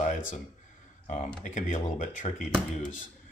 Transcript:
Sides, and it can be a little bit tricky to use.